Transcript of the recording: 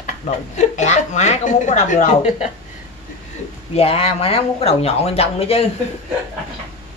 Đồ dạ, má có mút có đâm vô đầu. Dạ má mút cái đầu nhọn bên trong nữa chứ.